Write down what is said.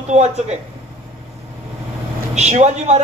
वाचक आहे. शिवाजी महाराज.